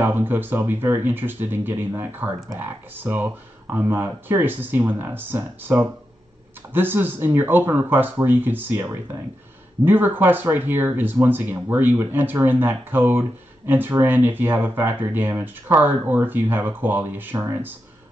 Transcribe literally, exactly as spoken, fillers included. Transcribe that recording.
Dalvin Cook, so I'll be very interested in getting that card back. So I'm uh, curious to see when that is sent. So this is in your open request where you could see everything. New request right here is once again where you would enter in that code, enter in if you have a factory damaged card or if you have a quality assurance.